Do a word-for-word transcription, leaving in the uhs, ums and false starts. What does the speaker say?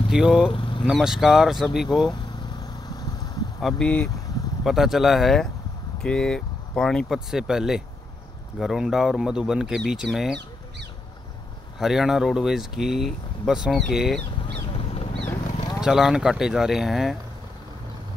साथियों नमस्कार सभी को। अभी पता चला है कि पानीपत से पहले घरौंडा और मधुबन के बीच में हरियाणा रोडवेज़ की बसों के चालान काटे जा रहे हैं।